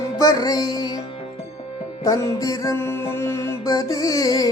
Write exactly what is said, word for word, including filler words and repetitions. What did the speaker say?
வரை தந்திரம் ஒன்பது.